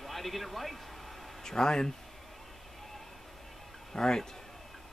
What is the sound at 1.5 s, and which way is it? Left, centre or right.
Speech, left.